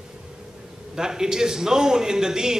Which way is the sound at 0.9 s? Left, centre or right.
Centre.